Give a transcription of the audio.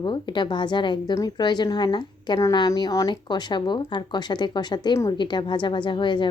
এটা ভাজার একদমই প্রয়োজন হয় না, কেননা আমি অনেক কষাবো আর কষাতে কষাতেই মুরগিটা ভাজা ভাজা হয়ে যাবে।